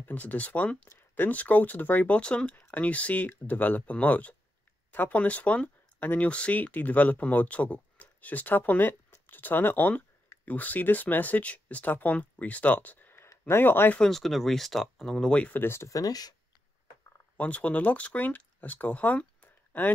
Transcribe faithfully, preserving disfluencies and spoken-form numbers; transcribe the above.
Into this one, then scroll to the very bottom and you see developer mode. Tap on this one and then you'll see the developer mode toggle. So just tap on it to turn it on. You'll see this message, just tap on restart. Now your iPhone's gonna restart and I'm gonna wait for this to finish. Once we're on the lock screen, let's go home. And